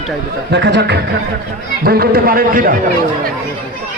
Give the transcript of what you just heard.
দেখা যাক গোল করতে পারেন কিনা।